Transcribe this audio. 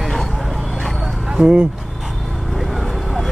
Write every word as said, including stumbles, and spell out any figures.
हम्म।